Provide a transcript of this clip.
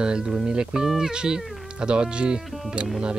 Nel 2015 ad oggi abbiamo una